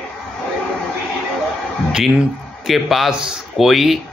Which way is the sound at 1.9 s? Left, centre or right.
Centre.